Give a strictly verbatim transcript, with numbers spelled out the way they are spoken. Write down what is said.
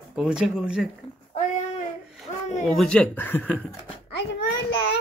Olacak olacak. Olmuyor. Olacak. Hadi böyle.